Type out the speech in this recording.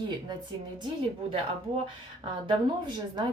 На цій неділі буде, або давно вже, знаєте,